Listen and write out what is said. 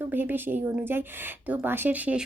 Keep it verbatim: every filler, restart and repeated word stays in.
ভেবে সেই অনুযায়ী তো মাসের শেষ।